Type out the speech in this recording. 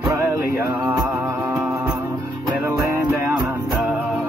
Australia, we're the land down under.